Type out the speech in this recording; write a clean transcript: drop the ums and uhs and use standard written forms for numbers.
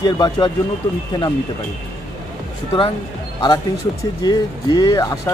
নিজের বাঁচার জন্য তো মিথ্যে নাম নিতে পারে। সুতরাং আর একটা জিনিস হচ্ছে যে আশা।